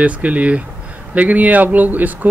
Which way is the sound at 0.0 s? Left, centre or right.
Right.